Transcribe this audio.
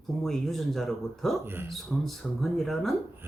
부모의 유전자로부터 예. 손성헌이라는